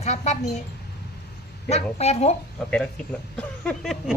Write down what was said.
ขาดปัดนี้มัก 86 เอา 8 หลัก 10 เนาะ